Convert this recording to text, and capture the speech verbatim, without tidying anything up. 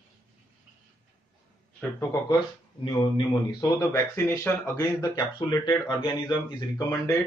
Streptococcus pneumoniae. So the vaccination against the capsulated organism is recommended.